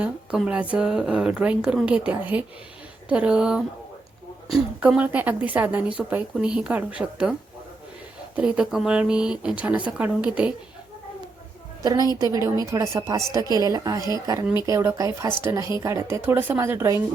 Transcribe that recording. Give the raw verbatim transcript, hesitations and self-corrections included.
कमळाचं drawing करून घेते आहे. तर कमळ काय अगदी साधा आणि सोपं आहे, कुणीही काढू शकतं. तर इथं कमळ मी छान असं काढून घेते. तर ना इथं व्हिडिओ मी थोडासा फास्ट केलेला आहे, कारण मी काय एवढं काही फास्ट नाही काढत आहे. थोडंसं माझं ड्रॉइंग.